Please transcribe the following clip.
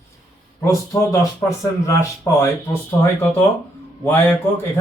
প্রস্থ 10% হ্রাস পাওয়ায় প্রস্থ হয় কত? ওয়াই একক।